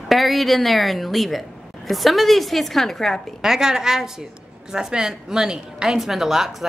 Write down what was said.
Bury it in there and leave it. Because some of these taste kind of crappy. I got an attitude because I spent money. I didn't spend a lot because